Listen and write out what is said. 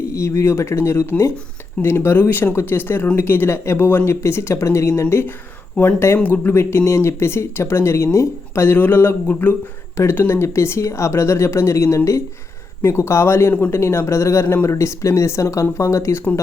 ఈ వీడియో పెట్టడం జరుగుతుంది. దీని బరువు విషయానికి వచ్చేస్తే 2 కేజీల ఎబోవ్ అని చెప్పేసి చెప్పడం జరిగిందండి. వన్ టైం గుడ్లు పెట్టింది అని చెప్పేసి చెప్పడం జరిగింది. 10 రోజులలో గుడ్లు పెడుతుందని చెప్పేసి ఆ బ్రదర్ చెప్పడం జరిగిందండి. మీకు కావాలి అనుకుంటే నేను ఆ బ్రదర్ గారి నెంబర్ డిస్ప్లే మీద ఇస్తాను, కన్ఫామ్గా తీసుకుంటాను.